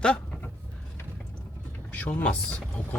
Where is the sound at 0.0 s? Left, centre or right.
Centre.